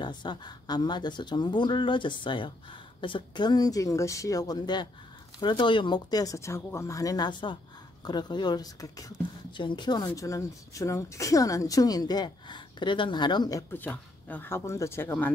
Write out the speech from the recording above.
라서 안 맞아서 좀 물러졌어요. 그래서 견진 것이 요건데 그래도 요 목대에서 자구가 많이 나서 그래서 요렇게 지금 키우는 중인데 그래도 나름 예쁘죠. 화분도 제가.